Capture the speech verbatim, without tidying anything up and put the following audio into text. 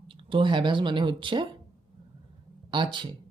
তো have has মানে হচ্ছে আছে।